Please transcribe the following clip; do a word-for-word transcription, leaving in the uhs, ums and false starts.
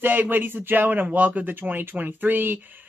Day, ladies and gentlemen, and welcome to twenty twenty-three.